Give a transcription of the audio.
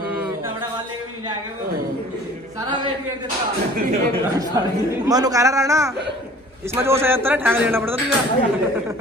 इतना बड़ा वाले भी नहीं जाएगा वो। सारा वेट कर देता। मनु कह रहा राणा इसमें जो सही है ठेक लेना पड़ता तुझे।